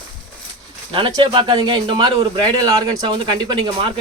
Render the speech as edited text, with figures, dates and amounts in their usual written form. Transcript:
நினச்சே பார்க்காதீங்க. இந்த மாதிரி ஒரு பிரைடல் ஆர்கன்ஸா வந்து கண்டிப்பாக நீங்கள் மார்க்கெட்.